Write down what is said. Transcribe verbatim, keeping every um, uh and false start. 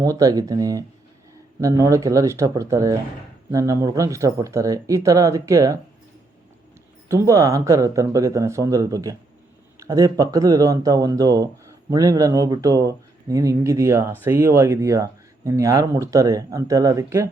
ಸ್ಮೂತಾಗಿದ್ದೀನಿ, ನನ್ನ ನೋಡೋಕೆ ಎಲ್ಲರೂ ಇಷ್ಟಪಡ್ತಾರೆ, ನನ್ನ ಮುಟ್ಕೊಳಕ್ಕೆ ಇಷ್ಟಪಡ್ತಾರೆ, ಈ ಥರ ಅದಕ್ಕೆ ತುಂಬ ಅಹಂಕಾರ ಇರುತ್ತೆ ತನ್ನ ಬಗ್ಗೆ, ತನ್ನ ಸೌಂದರ್ಯದ ಬಗ್ಗೆ. ಅದೇ ಪಕ್ಕದಲ್ಲಿರುವಂಥ ಒಂದು ಮುಳ್ಳಿನ ಗಿಡ ನೋಡಿಬಿಟ್ಟು, ನೀನು ಹಿಂಗಿದೀಯಾ, ಅಸಹ್ಯವಾಗಿದೀಯಾ, ನಿನ್ನ ಯಾರು ಮುಟ್ತಾರೆ ಅಂತೆಲ್ಲ ಅದಕ್ಕೆ.